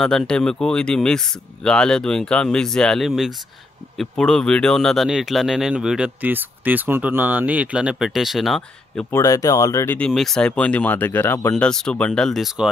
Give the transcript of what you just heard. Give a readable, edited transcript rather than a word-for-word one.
అదంటే మీకు ఇది మిక్స్ కాలేదు, ఇంకా మిక్స్ చేయాలి. మిక్స్ ఇప్పుడు వీడియో ఉన్నదని ఇట్లానే నేను వీడియో తీసుకుంటున్నానని ఇట్లానే పెట్టేసిన. ఇప్పుడైతే ఆల్రెడీ ఇది మిక్స్ అయిపోయింది మా దగ్గర. Bundles to bundle తీసుకోవాలి.